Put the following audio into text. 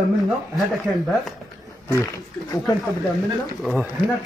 منا هذا كان باب، وكان تبدا منا هنا.